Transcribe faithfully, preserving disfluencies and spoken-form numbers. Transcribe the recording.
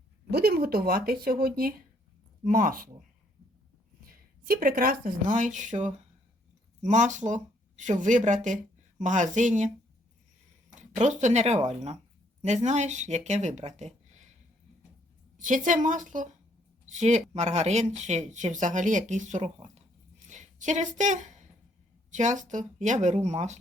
Будемо готувати сьогодні масло. Всі прекрасно знають, що масло, щоб вибрати в магазині, просто нереально. Не знаєш, яке вибрати. Чи це масло, чи маргарин, чи, чи взагалі якийсь сурогат. Через те часто я беру масло.